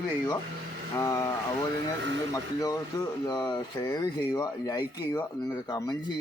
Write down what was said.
ചെയ്യുക. അതുപോലെ തന്നെ നിങ്ങൾ മറ്റുള്ളവർക്ക് ഷെയർ ചെയ്യുക, ലൈക്ക് ചെയ്യുക, നിങ്ങൾ കമൻറ്റ് ചെയ്യുക.